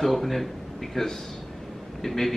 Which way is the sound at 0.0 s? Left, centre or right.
Centre.